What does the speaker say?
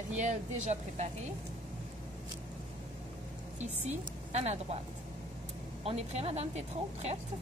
Matériel déjà préparé. Ici, à ma droite. On est prêt, Madame Tétreault? Prête?